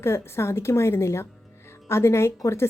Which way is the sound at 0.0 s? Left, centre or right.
Left.